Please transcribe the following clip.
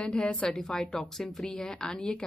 है, certified toxin free है and ये।